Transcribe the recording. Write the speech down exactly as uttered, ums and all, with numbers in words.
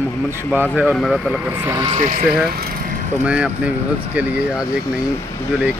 मोहम्मद शहबाज़ है और मेरा तल्लुक़ अरसलान शेख से है। तो मैं अपने व्यूअर्स के लिए आज एक नई वीडियो लेकर।